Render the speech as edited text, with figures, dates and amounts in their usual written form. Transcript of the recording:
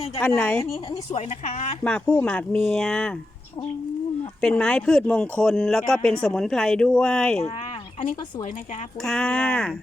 อันไหน อันนี้สวยนะคะ หมากผู้หมากเมีย โอ้ เป็นไม้พืชมงคลแล้วก็เป็นสมุนไพรด้วย จ้าอันนี้ก็สวยนะจ๊ะ ค่ะ